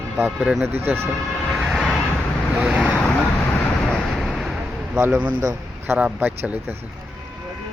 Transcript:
বা করে এনে দিতেছে। ভালো মন্দ খারাপ বাচ্চা লইতেছে।